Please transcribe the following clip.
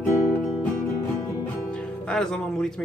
Her zaman bu ritme.